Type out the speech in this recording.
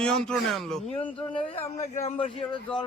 নিয়ন্ত্রণে আনলো? নিয়ন্ত্রণে হয়ে আমরা গ্রামবাসী আমরা জল।